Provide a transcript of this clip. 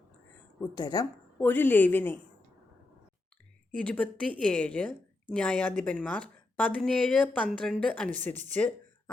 ഉത്തരം: ഒരു ലേവ്യനെ. 27. ന്യായാധിപന്മാർ 17:12 അനുസരിച്ച്.